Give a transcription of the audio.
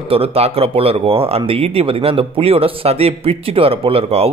தாக்குற போல இருக்கும். அந்த ஈட்டி பார்த்தீங்கன்னா அந்த புலியோட சதையை பிச்சுட்டு வர போல இருக்கும்.